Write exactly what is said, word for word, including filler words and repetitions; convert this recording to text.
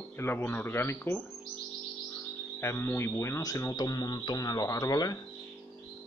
El abono orgánico es muy bueno, se nota un montón a los árboles.